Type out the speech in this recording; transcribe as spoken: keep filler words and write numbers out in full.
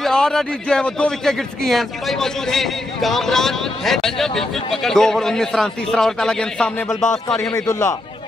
Already जो है वो दो विकेट गिर चुकी हैं। मौजूद है कामरान है। दो ओवर उन्नीस रन, तीसरा ओवर पहला गेंद सामने बल्लेबाज कारी हमीदुल्ला।